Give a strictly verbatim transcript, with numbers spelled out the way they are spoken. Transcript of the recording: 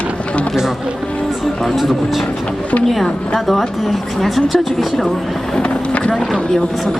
형, 내가 말투도 고칠게. 온유야, 나 너한테 그냥 상처 주기 싫어. 그러니까 우리 여기서.